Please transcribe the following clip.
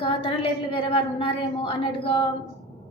తన లైఫ్లో వేరే వారు ఉన్నారేమో అన్నట్టుగా.